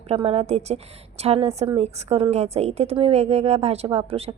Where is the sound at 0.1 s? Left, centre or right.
Right.